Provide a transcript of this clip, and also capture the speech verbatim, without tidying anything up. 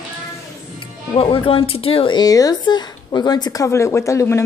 What we're going to do is we're going to cover it with aluminum.